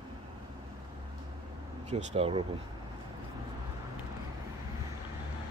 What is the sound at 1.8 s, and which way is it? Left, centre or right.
Speech, right.